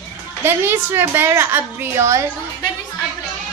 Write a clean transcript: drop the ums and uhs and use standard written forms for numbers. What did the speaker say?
Denise Rivera Abriol. Denise Abriol.